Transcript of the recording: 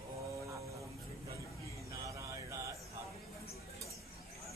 ओम श्री कल्की नारायणाय।